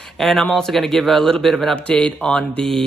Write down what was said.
And I'm also going to give a little bit of an update on the